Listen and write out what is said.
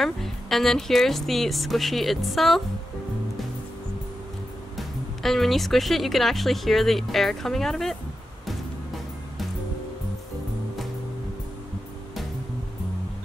And then here's the squishy itself. And when you squish it, you can actually hear the air coming out of it.